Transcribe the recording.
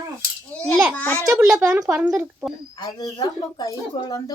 இல்ல, பச்சை புள்ள இப்பதானே பிறந்திருக்கு. அதுதான் இப்ப கை குழந்தை.